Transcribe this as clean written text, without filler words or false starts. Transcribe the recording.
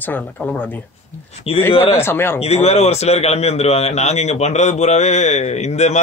பிரச்சனை இல்லை, கவலைப்படாதீங்க. இதுக்கு வேற செம்மையா இருக்கும். இதுக்கு வேற ஒரு சிலர் கிளம்பி வந்துருவாங்க. நாங்க இங்க பண்றது பூராவே இந்த.